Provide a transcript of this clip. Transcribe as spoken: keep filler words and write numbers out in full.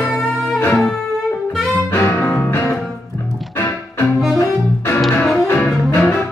(no speech)